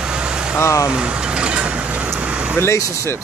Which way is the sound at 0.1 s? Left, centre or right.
Centre.